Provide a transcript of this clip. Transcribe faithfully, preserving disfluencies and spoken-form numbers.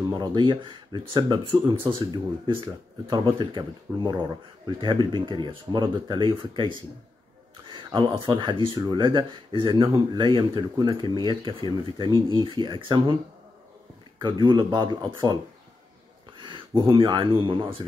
المرضية اللي تسبب سوء امتصاص الدهون مثل اضطرابات الكبد والمرارة والتهاب البنكرياس ومرض التليف الكيسي. الأطفال حديث الولادة، إذ أنهم لا يمتلكون كميات كافية من فيتامين إي في أجسامهم. قد يولد بعض الأطفال وهم يعانون من نقص.